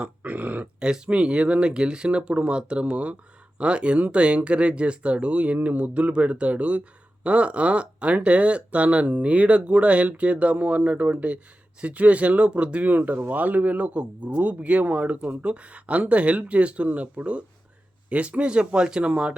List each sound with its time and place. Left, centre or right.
0.0 s speech: right
0.8 s speech: centre